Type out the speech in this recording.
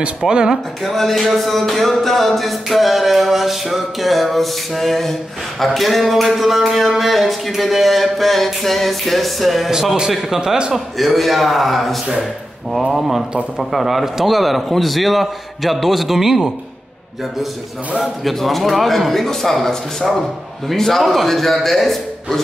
Spoiler, né? Aquela ligação que eu tanto espero, eu acho que é você. Aquele momento na minha mente que vem de repente sem esquecer. É só você que canta essa? Eu e a Esther. Ó, mano, top pra caralho. Então, galera, KondZilla, dia 12, domingo? Dia 12, dia dos namorados. Dia dos namorados, mano. É domingo ou sábado? Acho que é sábado. Domingo, sábado, dia 10. Hoje.